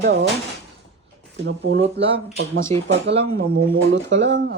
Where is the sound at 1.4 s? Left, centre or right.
Right.